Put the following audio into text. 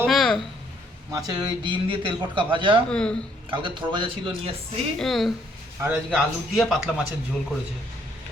হ্যাঁ। মাছের ওই ডিম দিয়ে তেল পটকা ভাজা, কালকে থোড় ভাজা ছিল নিয়ে এসেছি। আর আজকে আলু দিয়ে পাতলা মাছের ঝোল করেছে।